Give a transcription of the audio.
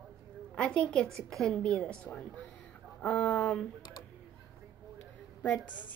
I think it can be this one. Let's